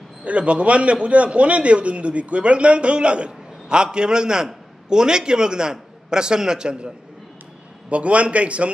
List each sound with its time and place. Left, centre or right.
0.2 s a man's voice: right
7.9 s a man's voice: right